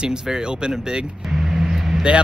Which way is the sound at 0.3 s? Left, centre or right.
Right.